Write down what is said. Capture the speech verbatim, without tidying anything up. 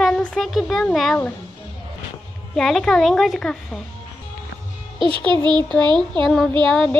Eu não sei o que deu nela. E olha que ela nem gosta de café. Esquisito, hein? Eu não vi ela desde.